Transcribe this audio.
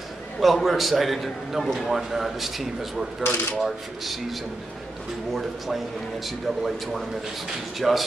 Well, we're excited. Number one, this team has worked very hard for the season. The reward of playing in the NCAA tournament is just.